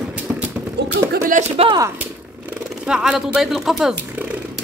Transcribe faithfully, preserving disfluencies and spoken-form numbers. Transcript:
وكوكب الأشباح. تفعلت وضعية القفز.